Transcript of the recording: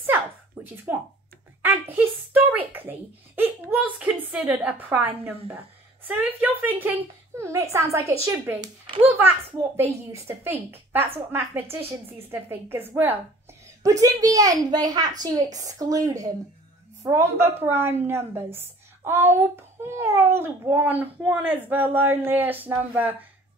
Itself, which is 1. And historically, it was considered a prime number. So if you're thinking, it sounds like it should be, well, that's what they used to think. That's what mathematicians used to think as well. But in the end, they had to exclude him from the prime numbers. Oh, poor old 1. 1 is the loneliest number.